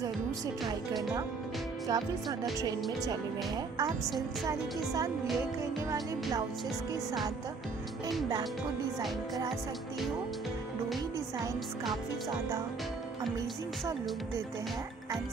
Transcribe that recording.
ज़रूर से ट्राई करना, काफ़ी ज़्यादा ट्रेंड में चले हुए हैं। आप सिल्क साड़ी के साथ वियर करने वाले ब्लाउजेस के साथ इन बैग को डिज़ाइन करा सकती हो। डोरी डिज़ाइंस काफ़ी ज़्यादा अमेजिंग सा लुक देते हैं एंड।